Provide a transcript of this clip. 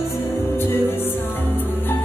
To the song.